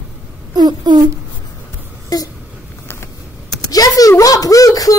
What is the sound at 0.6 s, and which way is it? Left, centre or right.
Speech, right.